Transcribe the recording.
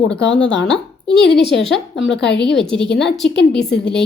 കൊടുക്കാവുന്നതാണ്. ഇനി ഇതിന് ശേഷം നമ്മൾ കഴുകി വെച്ചിരിക്കുന്ന ചിക്കൻ പീസ് ഇതിലേക്ക്